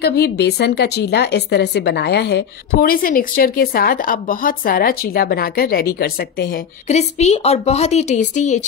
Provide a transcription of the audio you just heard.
कभी बेसन का चीला इस तरह से बनाया है? थोड़े से मिक्सचर के साथ आप बहुत सारा चीला बनाकर रेडी कर सकते हैं। क्रिस्पी और बहुत ही टेस्टी ये।